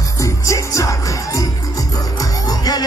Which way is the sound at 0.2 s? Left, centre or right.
Left.